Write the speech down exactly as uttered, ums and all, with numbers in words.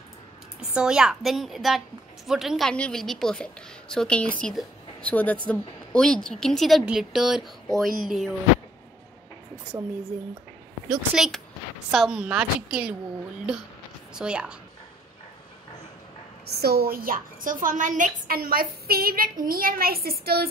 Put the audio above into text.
So yeah, then that watering candle will be perfect. So can you see the, so that's the, oh, you can see the glitter oil layer. Looks amazing. Looks like some magical world. So yeah. So yeah, so for my next and my favorite, me and my sisters